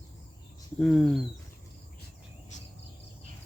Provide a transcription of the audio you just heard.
อืม